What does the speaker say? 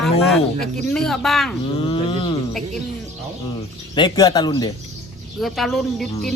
ไปกินเนื้อบ้าง ไปกิน ในเกลือตะลุนเด เกลือตะลุนหยุดกิน.